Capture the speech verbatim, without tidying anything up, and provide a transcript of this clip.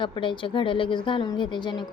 कपड्याच्या घड्या लगेच घालून घेते, जेणेकरून.